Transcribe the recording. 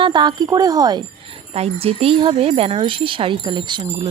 তা কি করে হয়? তাই যেতেই হবে বেনারসি শাড়ি কালেকশনগুলো।